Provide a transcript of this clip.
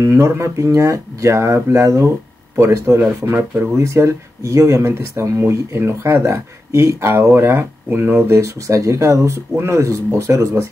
Norma Piña ya ha hablado por esto de la reforma judicial y obviamente está muy enojada. Y ahora uno de sus allegados, uno de sus voceros.